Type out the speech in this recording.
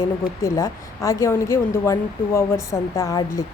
ಏನು ಗೊತ್ತಿಲ್ಲ. ಹಾಗೆ ಅವನಿಗೆ ಒಂದು 1-2 ಅವರ್ಸ್ ಅಂತ ಆಡಲಿಕ್ಕೆ.